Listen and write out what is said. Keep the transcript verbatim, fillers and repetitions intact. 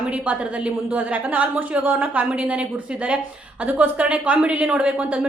Comedy ಪಾತ್ರದಲ್ಲಿ ಮುಂದುವರೆದ್ರೆ, ಯಾಕಂದ್ರೆ almost ಇವಾಗ ಅವ್ರನ್ನ ಕಾಮಿಡಿಯಿಂದಾನೇ ಗುರುತಿಸಿದ್ದಾರೆ. ಅದಕ್ಕೋಸ್ಕರನೇ ಕಾಮಿಡಿಲಿ ನೋಡಬೇಕು ಅಂತ ಅಂದ್ಬಿಟ್ಟು.